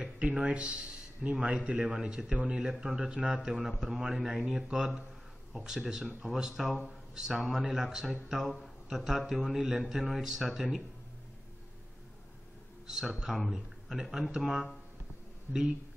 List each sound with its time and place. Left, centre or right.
0.0 s a sound: centre
1.3 s speech: centre
12.8 s a man's voice: centre